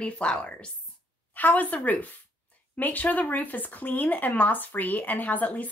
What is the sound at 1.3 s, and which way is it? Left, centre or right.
Speech, left.